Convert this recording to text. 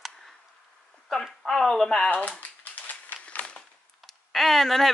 Kan allemaal. En dan heb